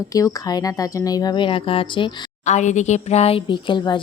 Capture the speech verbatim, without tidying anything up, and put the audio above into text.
কেউ খায় না, তার জন্য এইভাবেই রাখা আছে। আর এদিকে প্রায় বিকেল বাজে।